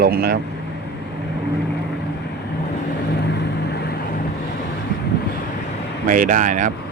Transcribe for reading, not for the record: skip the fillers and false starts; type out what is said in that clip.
ลงนะครับ ไม่ได้นะครับ